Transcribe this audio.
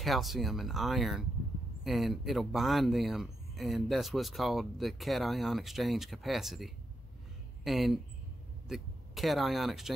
Calcium and iron, and it'll bind them, and that's what's called the cation exchange capacity. And the cation exchange